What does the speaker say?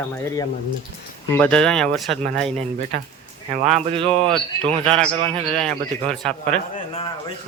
આમાં એરિયામાં જ નથી. બધા અહીંયા વરસાદમાં નાહી નાહીને બેઠા. એમ આ બધું જો ધૂળ ધારા કરવાનું છે તો અહીંયા બધી ઘર સાફ કરે.